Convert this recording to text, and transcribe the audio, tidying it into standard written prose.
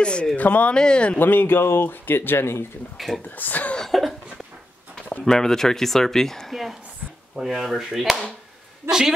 Come on in. Let me go get Jenny. You can hold this. Remember the turkey Slurpee? Yes. 1 year anniversary. Hey. She